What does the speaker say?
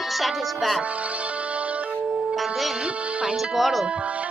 Looks at his bag and then finds a bottle.